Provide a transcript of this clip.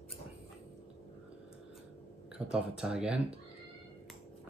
Cut off a tag end.